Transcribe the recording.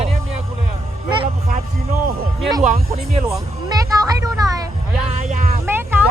เนี่ยเมียกูเลยอะ เป็นรำคาญจีโน่ เมียหลวงคนนี้เมียหลวง Make out ให้ดูหน่อย อยาอยา Make out.